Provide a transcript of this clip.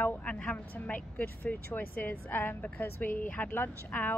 And having to make good food choices because we had lunch out.